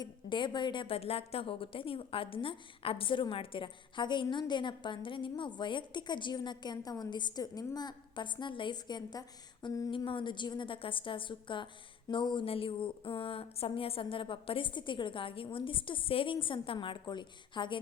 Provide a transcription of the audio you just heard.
Day by day ಬದಲಾಗ್ತಾ ಹೋಗುತ್ತೆ, ನೀವು ಅದನ್ನು ಅಬ್ಸರ್ವ್ ಮಾಡ್ತೀರ. ಹಾಗೆ ಇನ್ನೊಂದೇನಪ್ಪ ಅಂದರೆ, ನಿಮ್ಮ ವೈಯಕ್ತಿಕ ಜೀವನಕ್ಕೆ ಅಂತ ಒಂದಿಷ್ಟು, ನಿಮ್ಮ ಪರ್ಸ್ನಲ್ ಲೈಫ್ಗೆ ಅಂತ ಒಂದು, ನಿಮ್ಮ ಒಂದು ಜೀವನದ ಕಷ್ಟ ಸುಖ, ನೋವು ನಲಿವು, ಸಮಯ ಸಂದರ್ಭ ಪರಿಸ್ಥಿತಿಗಳಿಗಾಗಿ ಒಂದಿಷ್ಟು ಸೇವಿಂಗ್ಸ್ ಅಂತ ಮಾಡ್ಕೊಳ್ಳಿ. ಹಾಗೆ.